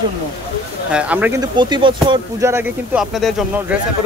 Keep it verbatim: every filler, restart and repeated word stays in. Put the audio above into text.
হ্যাঁ, আমরা কিন্তু প্রতি বছর পূজার আগে কিন্তু আপনাদের জন্য ড্রেস।